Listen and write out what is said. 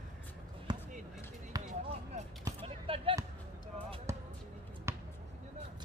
Baliktad yan.